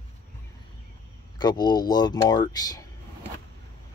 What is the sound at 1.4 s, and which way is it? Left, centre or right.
Speech, centre.